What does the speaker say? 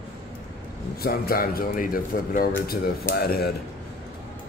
And sometimes you'll need to flip it over to the flathead.